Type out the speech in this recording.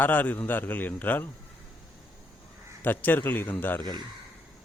யார் இருந்தார்கள் என்றால் தச்சர்கள் இருந்தார்கள்.